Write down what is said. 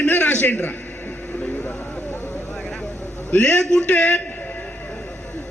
మీద రాసేయండి రా. లేకుంటే.